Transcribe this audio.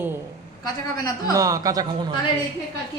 কাঁচা খাবে না তো? না, কাঁচা খাবো না। তাহলে রেখে।